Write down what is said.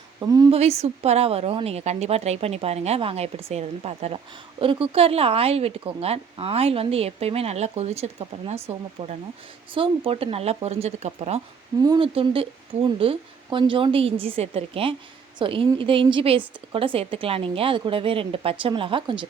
ரொம்பவே சூப்பராக வரும். நீங்கள் கண்டிப்பாக ட்ரை பண்ணி பாருங்கள். வாங்க எப்படி செய்கிறதுன்னு பார்த்துடலாம். ஒரு குக்கரில் ஆயில் விட்டுக்கோங்க. ஆயில் வந்து எப்பயுமே நல்லா கொதிச்சதுக்கப்புறம் தான் சோம்பு போடணும். சோம்பு போட்டு நல்லா பொரிஞ்சதுக்கப்புறம் 3 துண்டு பூண்டு, கொஞ்சோண்டு இஞ்சி சேர்த்துருக்கேன். ஸோ இதை இஞ்சி பேஸ்ட் கூட சேர்த்துக்கலாம் நீங்கள். அது கூடவே 2 பச்சை மிளகாய், கொஞ்சம்